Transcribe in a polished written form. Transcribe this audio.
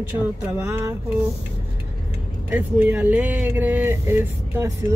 Mucho trabajo, es muy alegre esta ciudad.